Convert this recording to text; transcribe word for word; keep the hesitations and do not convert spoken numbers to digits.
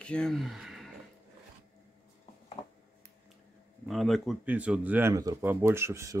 Надо купить вот диаметр побольше все.